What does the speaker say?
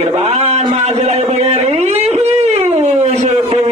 Depan masih lagi Pegeri. Shooting.